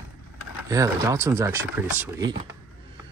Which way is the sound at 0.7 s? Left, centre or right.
Centre.